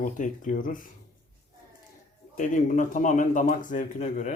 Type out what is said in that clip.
Otu ekliyoruz. Dediğim bunlar tamamen damak zevkine göre.